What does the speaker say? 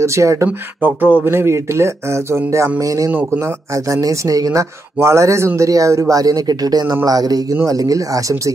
തീർച്ചയായിട്ടും ഡോക്ടർ റോബിന് വീട്ടിൽ സ്വന്തം അമ്മേനെയും നോക്കുന്ന, തന്നെയും സ്നേഹിക്കുന്ന വളരെ സുന്ദരിയായ ഒരു ഭാര്യനെ കിട്ടട്ടെ എന്ന് നമ്മൾ ആഗ്രഹിക്കുന്നു, അല്ലെങ്കിൽ ആശംസിക്കുന്നു.